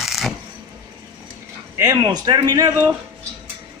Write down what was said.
Hemos terminado.